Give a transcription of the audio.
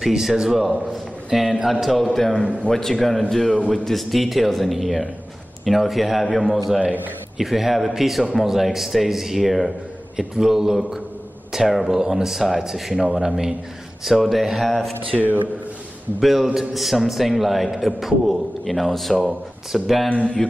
Piece as well. And I told them what you're gonna do with these details in here. You know, if you have your mosaic, if you have a piece of mosaic stays here, it will look terrible on the sides, if you know what I mean. So they have to build something like a pool, you know, so then you